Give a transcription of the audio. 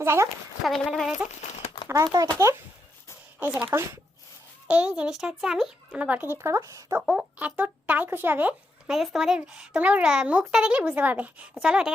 যাই হোক, সব এলোমেলো হয়ে গেছে। আপাতত এটাকে এই যে দেখো, এই জিনিসটা হচ্ছে আমি আমার বরকে গিফট করবো। তো ও এতটাই খুশি হবে, মানে জাস্ট তোমরা ওর মুখটা দেখলে বুঝতে পারবে। তো চলো এটা।